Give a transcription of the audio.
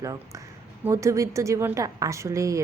Blog. মধ্যবিত্ত জীবনটা আসলেই।